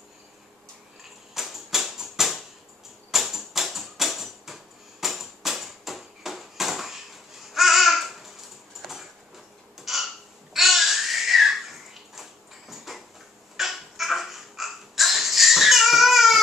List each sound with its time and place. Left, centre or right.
1.3 s music: centre
3.1 s typewriter: centre
5.0 s a sound: centre
7.5 s babbling: centre
9.8 s a sound: centre
10.5 s babbling: centre